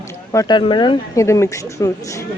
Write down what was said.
Water melon, ಇದು mixed fruits.